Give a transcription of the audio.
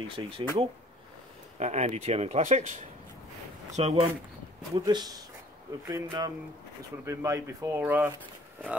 Single at Andy Tiernan Classics. So would this have been this would have been made before?